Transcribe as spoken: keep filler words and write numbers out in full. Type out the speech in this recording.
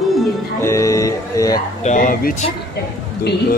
এই একটা বিচ, দুটো।